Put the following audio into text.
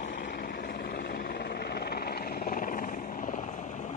(no speech)